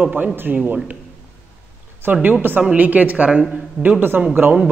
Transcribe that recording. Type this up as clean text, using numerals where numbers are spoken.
0.3 volt. So due to some leakage current, due to some ground